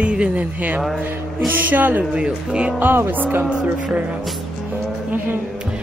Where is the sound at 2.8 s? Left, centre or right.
Right.